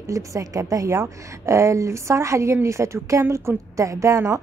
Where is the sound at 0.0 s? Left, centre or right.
Right.